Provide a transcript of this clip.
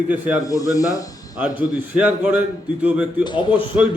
Share করবেন না, আর যদি শেয়ার করেন তৃতীয় ব্যক্তি অবশ্যই।